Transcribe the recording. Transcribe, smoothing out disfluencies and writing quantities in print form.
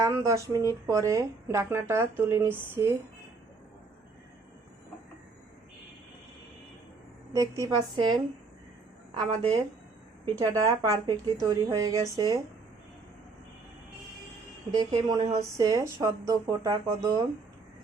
10 minute পরে ঢাকনাটা তুলে নিচ্ছি। দেখতেই পাচ্ছেন আমাদের পিঠাটা পারফেক্টলি তৈরি হয়ে গেছে। দেখে মনে হচ্ছে সদ্য ফোটা কদম।